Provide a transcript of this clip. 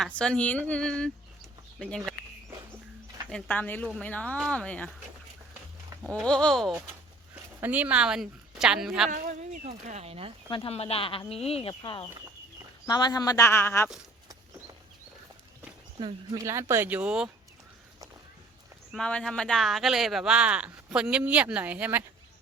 สวนหิน เป็นยังไง เป็นตามในรูปไหมเนาะไหมอ่ะ โอ้ วันนี้มาวันจันทร์ครับ มันไม่มีของขายนะ วันธรรมดามีกับข้าว มาวันธรรมดาครับ นู่นมีร้านเปิดอยู่ มาวันธรรมดาก็เลยแบบว่า คนเงียบๆหน่อยใช่ไหม